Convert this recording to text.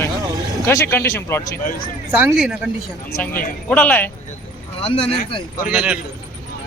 कशी कंडिशन प्लॉटची? चांगली ना कंडिशन. चांगली आहे. कुठाला आहे? अंदाज. अंधानेर.